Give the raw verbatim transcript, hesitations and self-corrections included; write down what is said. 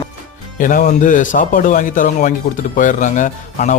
ஏன்னா வந்து சாப்பாடு வாங்கி தரவங்க வாங்கி கொடுத்துட்டு போயிடுறாங்க. ஆனால்.